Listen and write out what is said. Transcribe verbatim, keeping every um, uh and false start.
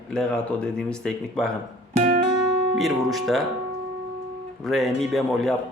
Legato dediğimiz teknik, bakın. Bir vuruşta re, mi bemol yap.